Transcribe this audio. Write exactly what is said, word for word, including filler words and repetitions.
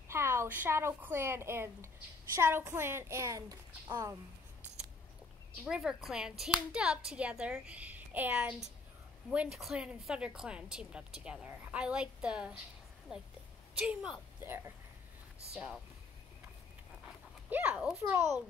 How Shadow Clan and Shadow Clan and um, River Clan teamed up together, and Wind Clan and Thunder Clan teamed up together. I like the like the team up there. So yeah, overall.